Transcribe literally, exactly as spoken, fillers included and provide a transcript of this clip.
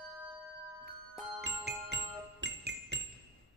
(no speech)